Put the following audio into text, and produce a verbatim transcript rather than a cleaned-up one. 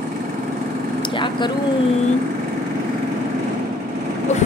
क्या करूं।